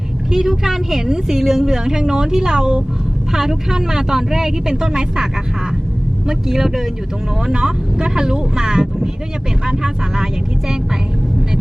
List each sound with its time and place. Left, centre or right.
0.3 s a woman's voice: centre